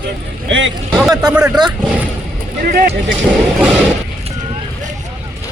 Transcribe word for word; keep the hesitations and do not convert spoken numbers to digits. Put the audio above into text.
తమ్ముడు ఎట్రా?